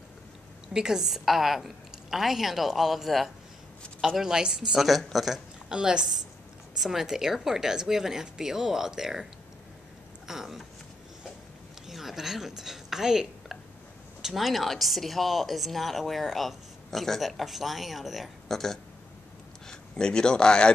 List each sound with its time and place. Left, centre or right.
0.7 s a woman's voice: centre
4.2 s speech: centre
4.8 s speech: centre
6.8 s speech: centre
11.9 s a woman's voice: centre
19.7 s speech: centre